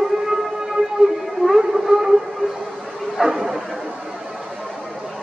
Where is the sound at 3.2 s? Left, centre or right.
Centre.